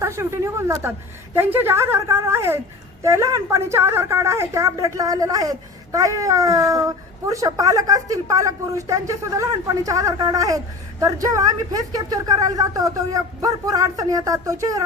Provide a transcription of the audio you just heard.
शेवटी निघून जातात. त्यांचे जे आधार कार्ड आहेत ते लहानपणीचे आधार कार्ड आहे, ते अपडेटला आलेले आहेत. काही पुरुष पालक असतील, पालक पुरुष, त्यांचे सुद्धा लहानपणीचे आधार कार्ड आहेत. तर जेव्हा आम्ही फेस कॅप्चर करायला जातो तो भरपूर अडचणी येतात. तो चेहरा.